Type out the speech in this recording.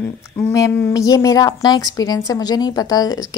ये मेरा अपना एक्सपीरियंस है, मुझे नहीं पता।